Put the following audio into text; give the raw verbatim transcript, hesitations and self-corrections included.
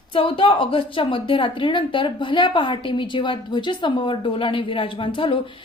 चौदा ऑगस्टच्या मध्यरात्रीनंतर भल्या पहाटे मी जेव्हा ध्वजस्तंभावर डोलाने विराजमान झालो.